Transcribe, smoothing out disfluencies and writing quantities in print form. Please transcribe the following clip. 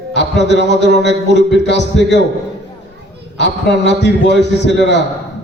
আপনাদের আমাদের অনেক মুরব্বীর কাছ থেকেও আপনার নাতির বয়সী ছেলেরা।